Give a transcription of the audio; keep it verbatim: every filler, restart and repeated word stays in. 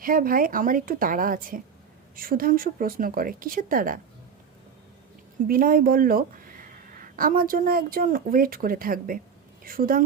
হ্যাঁ ভাই, আমার একটু তাড়া আছে। সুধাংশু প্রশ্ন করে, কিসের তাড়া? বিনয় বলল, আমার জন্য একজন ওয়েট করে থাকবে। সুধাংশু।